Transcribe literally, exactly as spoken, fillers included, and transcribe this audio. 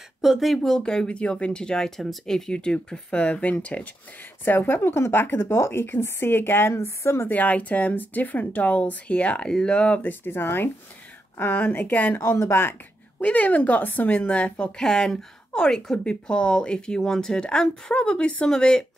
But they will go with your vintage items if you do prefer vintage. So if we have a look on the back of the book, you can see again some of the items, different dolls here. I love this design. And again on the back, we've even got some in there for Ken, or it could be Paul if you wanted, and probably some of it